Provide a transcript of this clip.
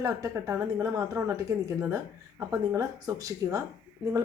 ഒറ്റക്കെട്ടാണ്, നിങ്ങൾ മാത്രമാണ് ഒറ്റയ്ക്ക് നിൽക്കുന്നത്. അപ്പോൾ നിങ്ങൾ സൂക്ഷിക്കുക. നിങ്ങൾ.